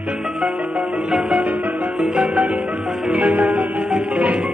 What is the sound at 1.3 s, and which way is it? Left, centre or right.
Music, right.